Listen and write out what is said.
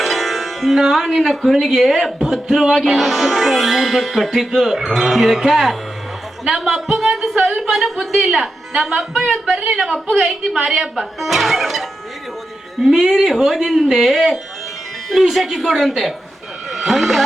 ನಾ ನಿನ್ನ ಕೊರಳಿಗೆ ಭದ್ರವಾಗಿ ಇನ್ನೊಂದ್ ಸ್ವಲ್ಪ ಮೂರ್ ಗಂಟು ಕಟ್ಟಿದ್ದು ತಿಳ್ಕ. ನಮ್ಮ ಅಪ್ಪಗಂತೂ ಸ್ವಲ್ಪನೂ ಬುದ್ಧಿ ಇಲ್ಲ. ನಮ್ಮ ಅಪ್ಪ ಇವತ್ ಬರ್ಲಿ, ನಮ್ಮ ಅಪ್ಪಗ ಐತಿ ಮಾರಿ ಹಬ್ಬ. ಮೀರಿ ಹೋದಿಂದೆ ಮೀಸೆ ಕಿತ್ಕೊಡ್ರಂತೆ ಹಂಗ.